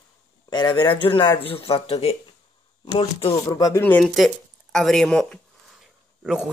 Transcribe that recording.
Era per aggiornarvi sul fatto che molto probabilmente avremo Locusta.